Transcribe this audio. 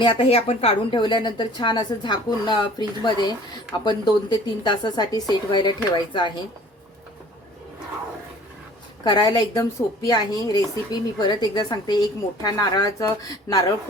आणि आता हे आपण काढून ठेवल्यानंतर छान असं झाकून फ्रीजमध्ये आपण 2 ते 3 तासासाठी सेट व्हायला ठेवायचं आहे. करायला एकदम सोपी आहे रेसिपी. मी परत एकदा सांगते, एक मोठ्या नारळाचं नारळ.